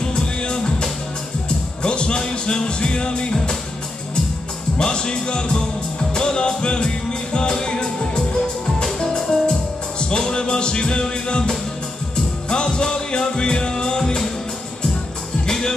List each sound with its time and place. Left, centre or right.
0.0 s music: left
4.7 s music: left
15.4 s music: left